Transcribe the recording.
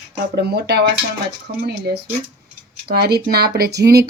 તો આપણે મોટા વાસણમાં જ ખમણી લેશું. તો આ રીતના આપણે ઝીણી.